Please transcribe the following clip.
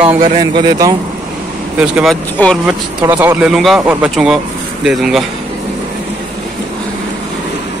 काम कर रहे हैं इनको देता हूँ, फिर उसके बाद और थोड़ा सा और ले लूँगा और बच्चों को दे दूँगा।